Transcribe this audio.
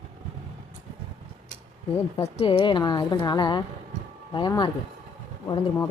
இது ஃபஸ்ட்டு நம்ம இது பண்ணுறனால பயமாக இருக்குது, உடஞ்சிருமோ.